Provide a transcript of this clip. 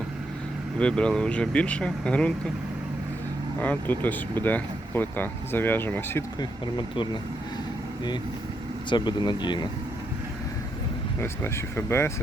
Вибрали вже більше ґрунту, а тут ось буде плита. Зав'яжемо сіткою арматурну, і це буде надійно. Ось наші ФБС.